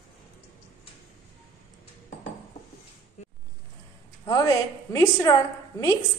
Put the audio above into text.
હવે મિશ્રણ મિક્સ.